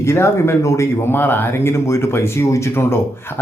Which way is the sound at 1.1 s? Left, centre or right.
Left.